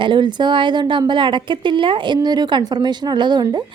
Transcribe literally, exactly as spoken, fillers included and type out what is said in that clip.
ഉത്സവം ആയതുകൊണ്ട് അമ്പലം അടയ്ക്കത്തില്ല എന്നൊരു കൺഫർമേഷൻ ഉള്ളതുകൊണ്ട്.